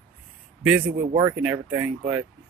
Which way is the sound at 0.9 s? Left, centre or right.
Right.